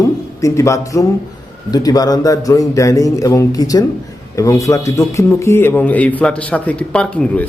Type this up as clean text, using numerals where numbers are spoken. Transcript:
তিনটি বাথরুম, দুটি বারান্দা, ড্রয়িং, ডাইনিং এবং কিচেন। এবং ফ্ল্যাটটি দক্ষিণমুখী এবং এই ফ্ল্যাটের সাথে একটি পার্কিং রয়েছে।